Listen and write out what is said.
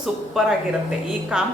Super ಆಗಿರುತ್ತೆ. ಈ.